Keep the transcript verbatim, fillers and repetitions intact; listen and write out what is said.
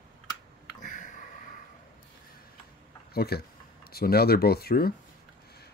Okay, so now they're both through.